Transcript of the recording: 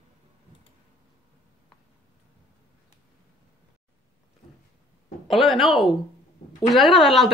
Hola de nou! Us ha agradat l'altre